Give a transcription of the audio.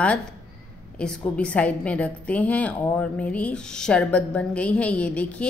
इसको भी साइड में रखते हैं और मेरी शरबत बन गई है। ये देखिए।